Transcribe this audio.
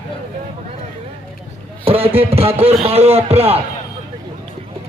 प्रदीप ठाकूर बाळू अपराध.